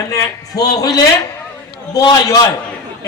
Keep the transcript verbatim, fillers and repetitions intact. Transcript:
এমনি ফ হইলে বয় হয়।